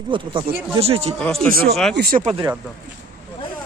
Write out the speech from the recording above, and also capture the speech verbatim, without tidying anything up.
Вот, вот так вот держите. Просто и все, держать? И все подряд, да.